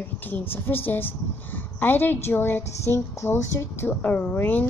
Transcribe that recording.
13. So first is either Juliet to sing closer to a rain.